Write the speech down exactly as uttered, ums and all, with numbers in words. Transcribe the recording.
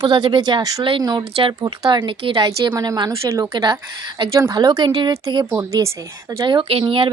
বোঝা যাবে যে আসলেই নোট যার ভোটটার নাকি রাজ্যে মানে মানুষের লোকেরা একজন ভালো ক্যান্ডিডেট থেকে ভোট দিয়েছে। তো যাই হোক, এ নিয়ে আর।